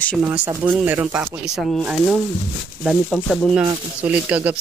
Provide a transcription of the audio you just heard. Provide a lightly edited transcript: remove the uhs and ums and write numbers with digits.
Yung mga sabon, meron pa akong isang ano, dami pang sabon na sulit kagaps.